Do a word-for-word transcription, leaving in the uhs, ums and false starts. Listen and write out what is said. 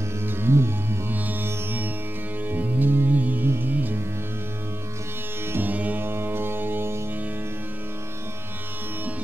(no speech)